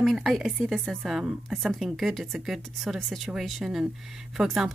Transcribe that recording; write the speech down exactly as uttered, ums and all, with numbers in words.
I mean, I, I see this as, um, as something good. It's a good sort of situation. And for example,